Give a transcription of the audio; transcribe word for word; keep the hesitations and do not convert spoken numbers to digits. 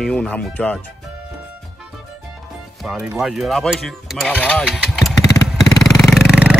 Ni una muchacha. Para igual yo la si me daba ahí.